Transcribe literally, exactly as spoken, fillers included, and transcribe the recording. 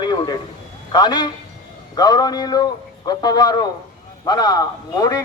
ఉండేది. కానీ గౌరవనీయులు, గొప్పవారు మన మోడీ.